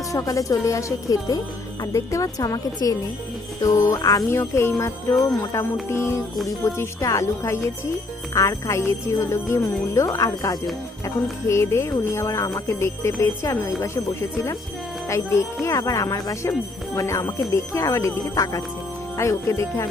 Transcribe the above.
সকালে চলে আসে খেতে, আর দেখতে পাচ্ছ আমাকে চেনে। তো আমি ওকে এইমাত্র মোটামুটি 20-25টা আলু খাইয়েছি, আর খাইয়েছি হলো গিয়ে মূলো আর গাজর। এখন খেয়ে দিয়ে উনি আবার আমাকে দেখতে পেয়েছে, আমি ওই পাশে বসেছিলাম, তাই দেখে আবার আমার পাশে, মানে আমাকে দেখে আবার এদিকে তাকাচ্ছে, তাই ওকে দেখে।